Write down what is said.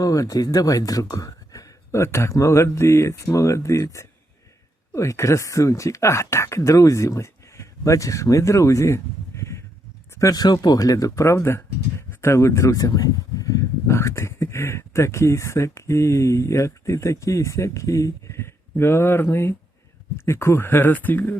Молодець, давай другу. Отак, молодець, молодець. Ой, красунчик. А, так, друзі ми. Бачиш, ми друзі. З першого погляду, правда? Стали друзями. Ах ти, такий сякий, ах ти такий сякий. Гарний. Яку.